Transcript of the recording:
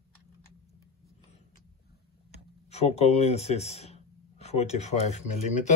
Focal length is 45 mm.